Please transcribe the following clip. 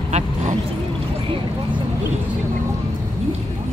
Aktar.